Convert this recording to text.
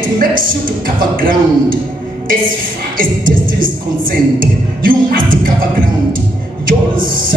It makes you to cover ground. As far as destiny is concerned, you must cover ground. John.